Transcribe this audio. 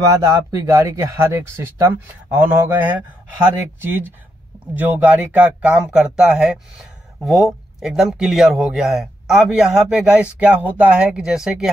बाद आपकी गाड़ी के हर एक सिस्टम ऑन हो गए हैं, हर एक चीज़ जो गाड़ी का काम करता है वो एकदम क्लियर हो गया है। अब यहाँ पे गाइस क्या होता है कि जैसे कि